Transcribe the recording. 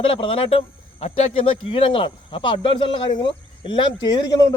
അതല്ല, പ്രധാനമായിട്ടും അറ്റാക്ക് ചെയ്യുന്ന കീടങ്ങളാണ്. അപ്പോൾ അഡ്വാൻസ് ആയിട്ടുള്ള കാര്യങ്ങളും എല്ലാം ചെയ്തിരിക്കുന്നതുകൊണ്ട്.